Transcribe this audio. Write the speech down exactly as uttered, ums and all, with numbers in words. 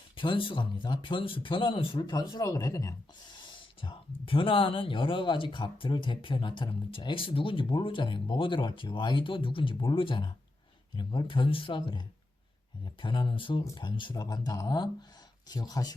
변수 갑니다. 변수, 변하는 수를 변수라 그래, 그냥. 자, 변화하는 여러 가지 값들을 대표해 나타내는 문자. X 누군지 모르잖아요. 뭐가 들어갈지. Y도 누군지 모르잖아. 이런 걸 변수라 그래. 변하는 수, 변수라고 한다. 기억하시고.